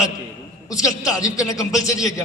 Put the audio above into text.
उसका तारीफ करना कंपलसरी है क्या?